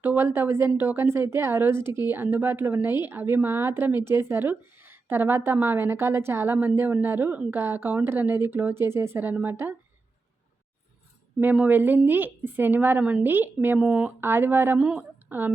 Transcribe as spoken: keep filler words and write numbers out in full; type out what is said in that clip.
Twelve thousand tokens అయితే ఆ రోజుకి అందుబాటులో ఉన్నాయి. అవి మాత్రం ఇచ్చేశారు. తర్వాత మా వెనకాల చాలామంది ఉన్నారు. ఇంకా కౌంటర్ అనేది క్లోజ్ చేసేసారనమాట. మేము వెళ్ళింది శనివారం అండి. మేము ఆదివారము.